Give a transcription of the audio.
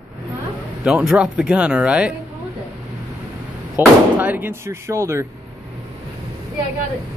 Huh? Don't drop the gun, all right? Hold it. Hold it tight against your shoulder. Yeah, I got it.